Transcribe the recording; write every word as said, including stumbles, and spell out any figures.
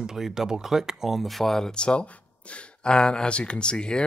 Simply double click on the file itself, and as you can see here,